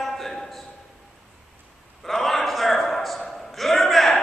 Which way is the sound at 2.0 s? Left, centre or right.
Centre.